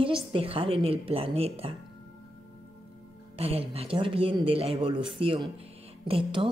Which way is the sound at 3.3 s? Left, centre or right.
Right.